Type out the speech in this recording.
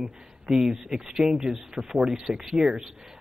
These exchanges for 46 years.